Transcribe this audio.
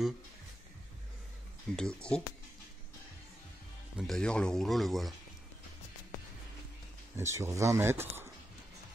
De haut. D'ailleurs, le rouleau, le voilà. Et sur 20 mètres,